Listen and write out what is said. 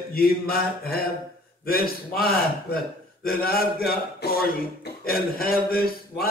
You might have this life that I've got for you, and have this life.